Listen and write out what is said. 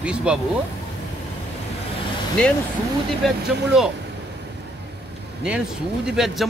పీసుబాబు, నేను సూది బెజ్జములో.